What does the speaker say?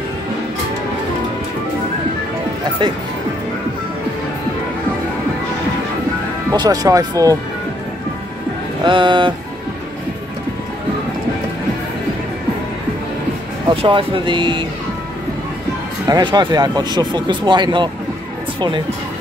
I think. What should I try for? I'll try for the... I'm going to try for the iPod Shuffle, because why not? It's funny.